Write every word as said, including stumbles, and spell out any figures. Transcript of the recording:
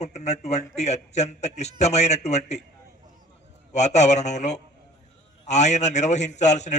ఎదుర్కొంటున్నటువంటి అత్యంత క్లిష్టమైనటువంటి వాతావరణంలో ఆయన నిర్వహించాల్సిన.